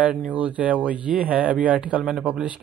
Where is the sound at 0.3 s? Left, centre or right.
Right.